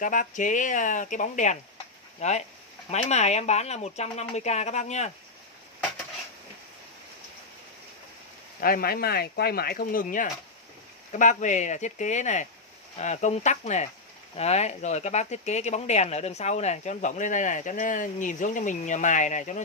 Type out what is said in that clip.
Các bác chế cái bóng đèn. Đấy, máy mài em bán là 150k các bác nhá. Đây, máy mài quay mãi không ngừng nhá. Các bác về thiết kế này, công tắc này. Đấy, rồi các bác thiết kế cái bóng đèn ở đường sau này cho nó võng lên đây này, cho nó nhìn xuống cho mình mài này, cho nó.